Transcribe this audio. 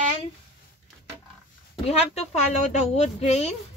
And you have to follow the wood grain.